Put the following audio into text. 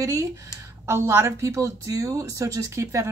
A lot of people do, so just keep that in